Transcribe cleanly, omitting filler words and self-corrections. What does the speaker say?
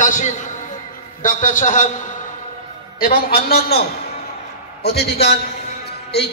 আসীন ডক্টর সাহেব এবং অন্যান্য অতিথিগণ এই।